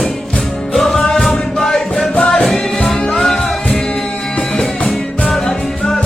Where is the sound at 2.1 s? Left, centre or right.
Left.